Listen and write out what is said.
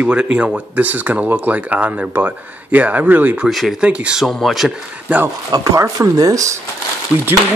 What this is going to look like on there. But yeah, I really appreciate it. Thank you so much. And now, apart from this, we do